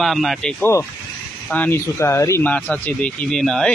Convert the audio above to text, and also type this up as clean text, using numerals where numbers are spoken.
मार्न आँटेको, पानी सुकाखेरि माछा चाहिँ देखिँदैन है।